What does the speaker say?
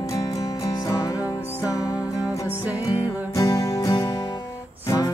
Son of a son of a sailor. Son.